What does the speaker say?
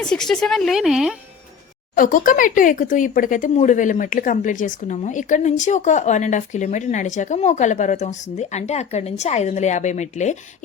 67 లేనే. ఒక్కొక్క మెట్టు ఎక్కుతూ ఇప్పటికైతే 3000 మెట్లు కంప్లీట్ చేసుకున్నాము. ఇక్కడ నుంచి ఒక 1.5 కిలోమీటర్ నడిచాక మోకాళ్ళ పర్వతం వస్తుంది. అంటే అక్కడ నుంచి 550 మెట్లే.